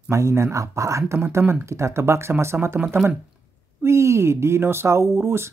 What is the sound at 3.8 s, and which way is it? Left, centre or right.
Speech, right.